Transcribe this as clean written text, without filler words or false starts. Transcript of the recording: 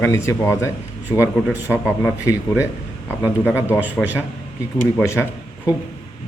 নিচে পাওয়া যায়। সুগার কোটেড সব আপনার ফিল করে আপনার 2 টাকা 10 পয়সা কি 20 পয়সা খুব।